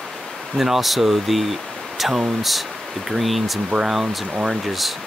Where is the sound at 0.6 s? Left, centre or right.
Centre.